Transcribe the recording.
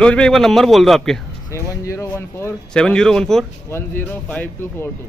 रोज भाई एक बार नंबर बोल दो आपके। 7014 7014 105242।